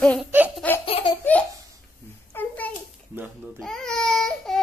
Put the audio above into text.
No, no.